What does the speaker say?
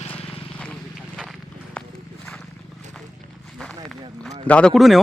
दादा कुठून आहे हो?